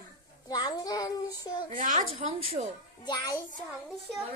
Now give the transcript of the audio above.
রামহংস। রাজহংস। রাজহংস।